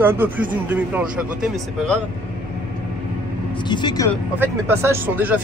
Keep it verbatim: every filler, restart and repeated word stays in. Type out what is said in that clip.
Un peu plus d'une demi-planche de chaque côté, mais c'est pas grave. Ce qui fait que, en fait, mes passages sont déjà